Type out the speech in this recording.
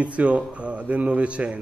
Inizio del Novecento.